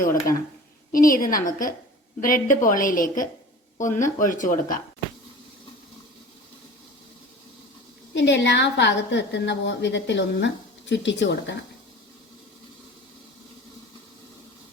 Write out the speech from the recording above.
കൊടുക്കണം. ഇനി ഇത് നമുക്ക് ബ്രെഡ് പോളയിലേക്ക് ഒന്ന് ഒഴിച്ചു കൊടുക്കാം. ഇതിന്റെ എല്ലാ ഭാഗത്തും എത്തുന്ന വിധത്തിലൊന്ന് ചുറ്റിച്ചു കൊടുക്കണം.